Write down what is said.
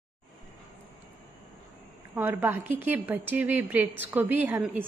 और बाकी के बचे हुए ब्रेड्स को भी हम इसी।